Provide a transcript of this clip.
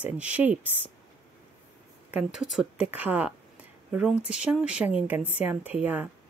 And shapes. Kan thu chhut te kha rawng chi hrang hrangin kan siam thei a.